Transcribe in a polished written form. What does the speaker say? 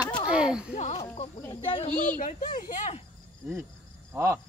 Ib, ob.